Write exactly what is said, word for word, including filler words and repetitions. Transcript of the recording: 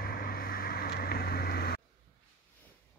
(no speech)